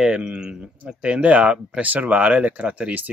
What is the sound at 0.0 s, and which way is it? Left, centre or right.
Speech, centre.